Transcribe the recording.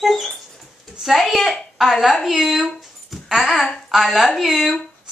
Say it. I love you. I love you.